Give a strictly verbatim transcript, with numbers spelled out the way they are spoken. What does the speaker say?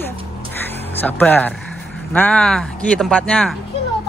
Sabar. Nah, ki tempatnya.